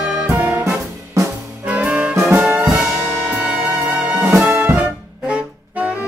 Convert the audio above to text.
(no speech)